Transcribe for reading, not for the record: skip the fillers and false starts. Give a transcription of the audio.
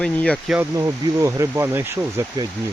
Ніяк, я одного білого гриба знайшов за 5 днів.